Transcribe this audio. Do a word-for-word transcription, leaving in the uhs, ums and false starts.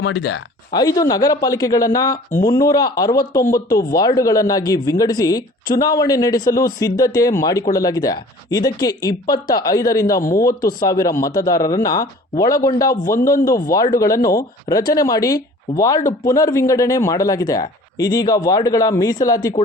ಮಾಡಿದೆ. ಐದು ನಗರ ಪಾಲಿಕೆಗಳನ್ನ ಮುನ್ನೂರ ಅರವತ್ತೊಂಬತ್ತು ವಾರ್ಡ್ಗಳನ್ನಾಗಿ ವಿಂಗಡಿಸಿ ಚುನಾವಣೆ ನಡೆಸಲು ಸಿದ್ಧತೆ ಮಾಡಿಕೊಳ್ಳಲಾಗಿದೆ. ಇದಕ್ಕೆ ಇಪ್ಪತ್ತ ಐದರಿಂದ ಮೂವತ್ತು ಸಾವಿರ ಮತದಾರರನ್ನ ಒಳಗೊಂಡ ಒಂದೊಂದು ವಾರ್ಡುಗಳನ್ನು ರಚನೆ ಮಾಡಿ ವಾರ್ಡ್ ಪುನರ್ ವಿಂಗಡಣೆ ಮಾಡಲಾಗಿದೆ. ಇದೀಗ ವಾರ್ಡ್ಗಳ ಮೀಸಲಾತಿ ಕೂಡ.